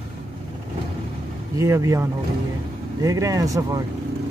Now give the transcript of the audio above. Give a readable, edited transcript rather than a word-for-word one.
ये अभी ऑन हो गई है, देख रहे हैं ऐसा फॉल्ट।